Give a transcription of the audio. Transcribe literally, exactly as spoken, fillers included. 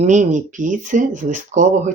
Міні-піци з листкового.